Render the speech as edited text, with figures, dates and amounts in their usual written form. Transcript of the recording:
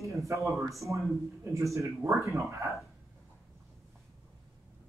And fell over. Someone interested in working on that.